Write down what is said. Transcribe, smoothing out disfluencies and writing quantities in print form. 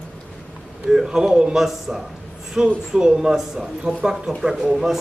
Hava olmazsa, su su olmazsa, toprak toprak olmazsa.